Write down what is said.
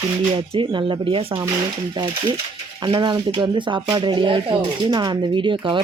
கிண்டியாச்சு. நல்லபடியாக சாமியும் கும்பிட்டாச்சு. அன்னதானத்துக்கு வந்து சாப்பாடு ரெடி ஆகிட்டு இருந்துச்சு. நான் அந்த வீடியோ கவர்.